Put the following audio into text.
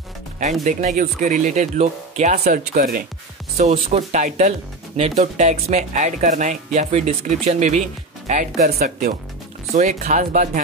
And देखना है कि उसके रिलेटेड लोग क्या सर्च कर रहे हैं। सो उसको टाइटल नहीं तो टैग्स में ऐड करना है या फिर डिस्क्रिप्शन में भी ऐड कर सकते हो। सो एक खास बात ध्यान।